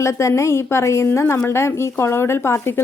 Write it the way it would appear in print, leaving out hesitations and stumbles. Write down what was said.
തന്നെ ഈ പറയുന്ന നമ്മളുടെ ഈ കൊളോയിഡൽ പാർട്ടിക്കിൾ.